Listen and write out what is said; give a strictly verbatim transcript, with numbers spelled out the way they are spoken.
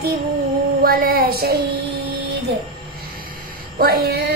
ولا شهيد. وإن.